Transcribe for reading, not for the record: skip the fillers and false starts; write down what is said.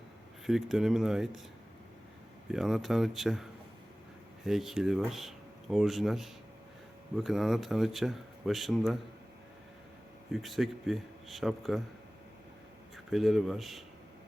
Frig dönemine ait bir ana tanrıça heykeli var. Orijinal. Bakın ana tanrıça başında yüksek bir şapka, küpeleri var.